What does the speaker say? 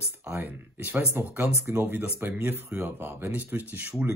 Ein. Ich weiß noch ganz genau, wie das bei mir früher war. Wenn ich durch die Schule